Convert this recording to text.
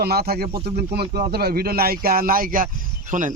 না থাকে, প্রত্যেকদিন কমেন্ট করে ভাই ভিডিও নায়িকা নায়িকা। শোনেন।